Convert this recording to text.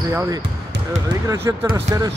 Ali igraće te rasterećen.